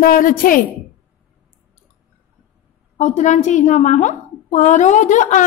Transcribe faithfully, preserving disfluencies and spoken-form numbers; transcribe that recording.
છે. અવતરણ ચિહ્નમાં હું પરોઢ.